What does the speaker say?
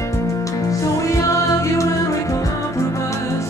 So we argue and we compromise.